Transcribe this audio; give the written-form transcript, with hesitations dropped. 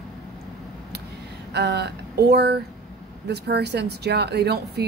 Or this person's job, they don't